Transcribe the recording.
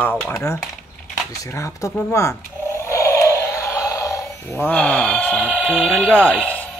Wow, ada Triceratops teman-teman. Wah, sangat keren guys.